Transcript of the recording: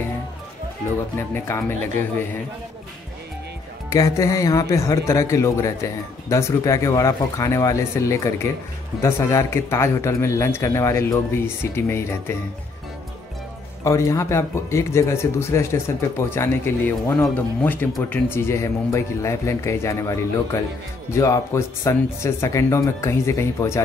हैं, लोग अपने अपने काम में लगे हुए हैं। कहते हैं यहाँ पे हर तरह के लोग रहते हैं। 10 रुपया के वड़ा पाव खाने वाले से लेकर के 10,000 के ताज होटल में लंच करने वाले लोग भी इस सिटी में ही रहते हैं। और यहाँ पे आपको एक जगह से दूसरे स्टेशन पे पहुँचाने के लिए one of the most important चीज़ें है मुंबई की लाइफलाइन कही जाने वाली लोकल, जो आपको सेकंडों में कहीं से कहीं पहुँचा।